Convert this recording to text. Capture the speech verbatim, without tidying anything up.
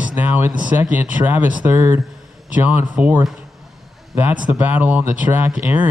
Now in the second, Travis third, John fourth. That's the battle on the track. Aaron.